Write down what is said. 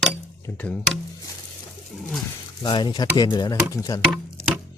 จนถึง ลายนี้ชัดเจนอยู่แล้วนะครับชิงชัน